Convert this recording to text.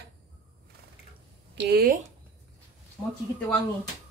Okey. Mochi kita wangi.